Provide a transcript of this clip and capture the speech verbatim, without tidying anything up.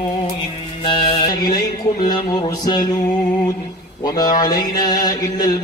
إنا إليكم لمرسلون. وما علينا إلا.